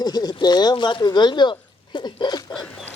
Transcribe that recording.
તે એમ વાતું જોઈ લો.